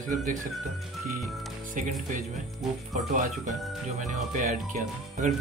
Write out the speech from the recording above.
जैसे आप देख सकते हो कि सेकंड पेज में वो फोटो आ चुका है जो मैंने वहाँ पे ऐड किया था। अगर।